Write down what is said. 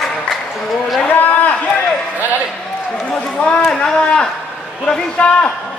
Venga. Seguimos igual, nada. Pura finta.